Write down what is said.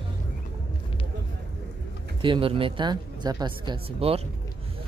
Temir metan, zapaskasi bor.